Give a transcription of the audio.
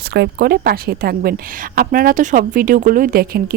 Subscribe করে পাশে থাকবেন। আপনারা তো সব ভিডিওগুলোই দেখেন।